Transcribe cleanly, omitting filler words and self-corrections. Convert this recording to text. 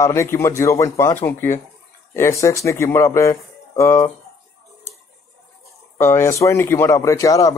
આરની કિંમત 0.5 મૂકીએ. એક્સ એક્સની કિંમત આપણે, એસવાયની કિંમત આપણે 4.